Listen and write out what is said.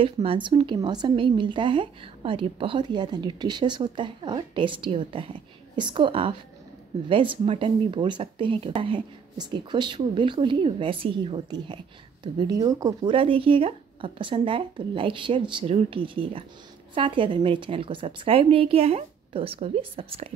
सिर्फ मानसून के मौसम में ही मिलता है और ये बहुत ही ज़्यादा न्यूट्रिशियस होता है और टेस्टी होता है। इसको आप वेज मटन भी बोल सकते हैं क्योंकि है इसकी खुशबू बिल्कुल ही वैसी ही होती है। तो वीडियो को पूरा देखिएगा और पसंद आए तो लाइक शेयर ज़रूर कीजिएगा। साथ ही अगर मेरे चैनल को सब्सक्राइब नहीं किया है तो उसको भी सब्सक्राइब।